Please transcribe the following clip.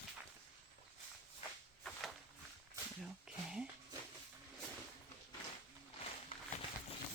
이렇게.